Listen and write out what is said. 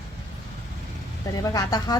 तर हे बघा, आता हा.